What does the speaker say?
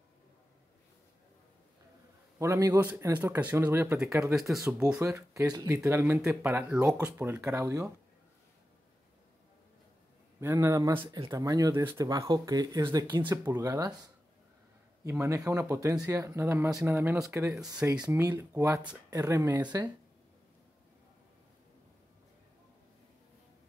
Hola amigos, en esta ocasión les voy a platicar de este subwoofer que es literalmente para locos por el car audio. Vean nada más el tamaño de este bajo, que es de 15 pulgadas y maneja una potencia nada más y nada menos que de 6000 watts RMS.